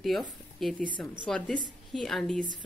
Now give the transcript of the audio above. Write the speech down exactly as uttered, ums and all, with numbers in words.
Of atheism. For this, he and his